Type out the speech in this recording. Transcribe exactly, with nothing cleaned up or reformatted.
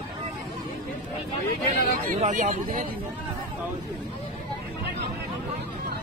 राजा आप।